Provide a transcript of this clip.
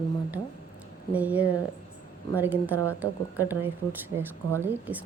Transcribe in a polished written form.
అనమాట. నెయ్యి మరిగిన తర్వాత ఒక్కొక్క డ్రై ఫ్రూట్స్ వేసుకోవాలి.